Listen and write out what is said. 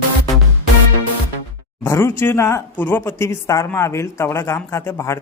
ભરૂચના પૂર્વપટ્ટી વિસ્તારમાં આવેલ તવડા ગામ ખાતે ભારતીય